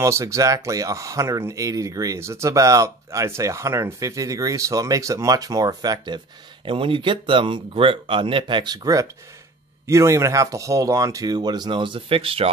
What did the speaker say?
Almost exactly 180 degrees. It's about, I'd say, 150 degrees, so it makes it much more effective. And when you get them Knipex gripped, you don't even have to hold on to what is known as the fixed jaw.